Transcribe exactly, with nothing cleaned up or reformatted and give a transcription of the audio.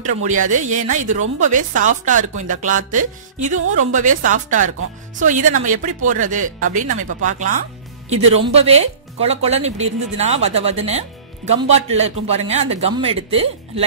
முடியாது. ஏன்னா இது ரொம்பவே சாஃப்டா இருக்கும் இந்த கிளாத்து. இதுவும் ரொம்பவே சாஃப்டா இருக்கும். சோ இதை நம்ம எப்படி போடுறது அப்படின்னு நம்ம இப்ப பார்க்கலாம். இது ரொம்பவே கொல கொலன்னு இப்படி இருந்ததுன்னா வத வதன்னு கம் பாட்டில் இருக்கும் பாருங்க, அந்த கம் எடுத்து.